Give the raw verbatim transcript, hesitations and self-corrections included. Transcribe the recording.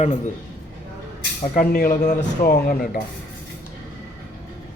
ആണിത്. ആ കണ്ണികളൊക്കെ നല്ല സ്ട്രോങ് ആണ് കേട്ടോ.